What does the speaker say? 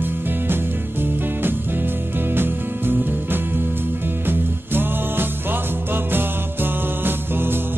(no speech)